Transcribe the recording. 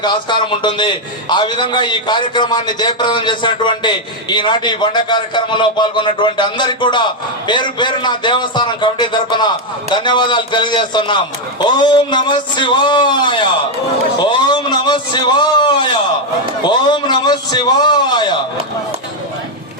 ఆస్కారం ఉంటుంది. ఆ విధంగా ఈ కార్యక్రమాన్ని జయప్రదం చేసినటువంటి ఈనాటి ఈ బండ కార్యక్రమంలో పాల్గొన్నటువంటి అందరికీ కూడా పేరు పేరున దేవస్థానం కమిటీ తరఫున ధన్యవాదాలు తెలియజేస్తున్నాం. ఓం నమ శివాయ, ఓం నమ శివాయ, ఓం నమ శివాయ.